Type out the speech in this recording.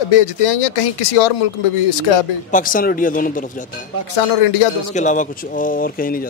भेजते हैं या कहीं किसी और मुल्क में भी स्क्रैप? पाकिस्तान और इंडिया दोनों तरफ जाता है। पाकिस्तान और इंडिया दोनों। इसके अलावा कुछ और कहीं नहीं जाता।